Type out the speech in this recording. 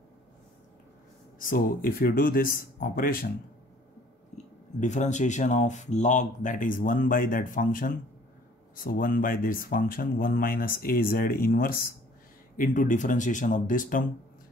So if you do this operation, differentiation of log, that is 1 by that function, so 1 by this function, 1 minus az inverse into differentiation of this term.